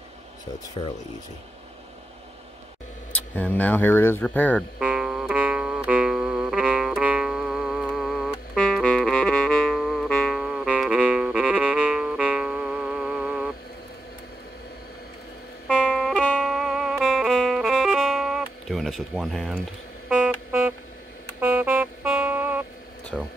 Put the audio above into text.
So it's fairly easy. And now here it is repaired. Doing this with one hand. So.